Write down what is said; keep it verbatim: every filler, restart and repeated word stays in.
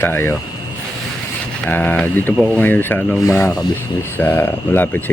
Tayo. Ah, dito po ako ngayon sa ano mga kabisnes, sa malapit sa